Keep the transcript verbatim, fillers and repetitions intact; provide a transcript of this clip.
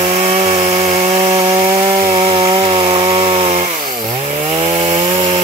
(no speech)